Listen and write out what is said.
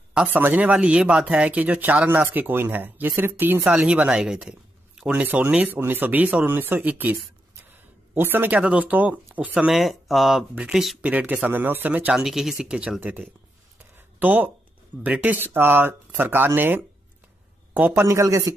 अब समझने वाली ये बात है कि जो 4 अन्नास के कॉइन है ये सिर्फ 3 साल ही बनाए गए थे, 1919, 1920 और 1921। उस समय क्या था दोस्तों, उस समय ब्रिटिश पीरियड के समय में उस समय चांदी के ही सिक्के चलते थे। तो ब्रिटिश सरकार ने कॉपर निकल के सिक्के